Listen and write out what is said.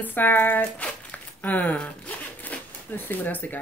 Inside. Let's see what else it got.